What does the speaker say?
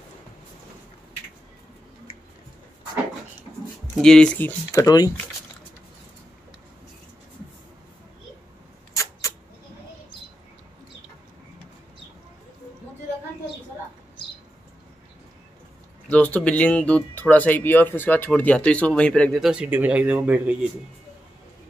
ये इसकी कटोरी। दोस्तों बिल्ली ने दूध थोड़ा सा ही पिया और फिर उसके बाद छोड़ दिया, तो इसको वहीं पे रख देता हूँ, सीढ़ी में जाके देखो बैठ गई ये।